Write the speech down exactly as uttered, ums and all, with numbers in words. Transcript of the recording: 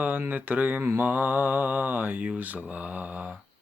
не тримаю зла.